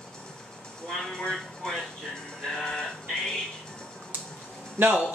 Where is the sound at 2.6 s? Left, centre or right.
Centre.